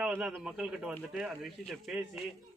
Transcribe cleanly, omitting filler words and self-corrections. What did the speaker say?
வந்து அந்த மக்கள்கிட்ட வந்துட்டு அந்த விஷயத்தை பேசி.